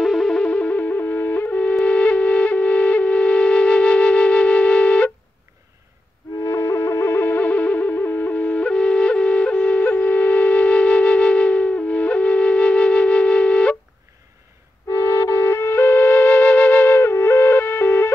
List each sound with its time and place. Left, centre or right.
0.0 s music: centre
0.4 s music: centre
6.4 s music: left; by 13.7 s centre
14.9 s flute: left